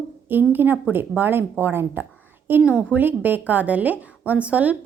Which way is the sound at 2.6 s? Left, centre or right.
Right.